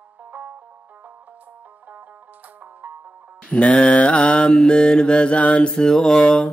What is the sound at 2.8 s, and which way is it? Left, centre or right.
Music, right.